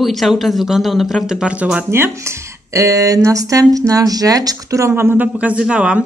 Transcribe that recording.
I cały czas wyglądał naprawdę bardzo ładnie. Następna rzecz, którą Wam chyba pokazywałam.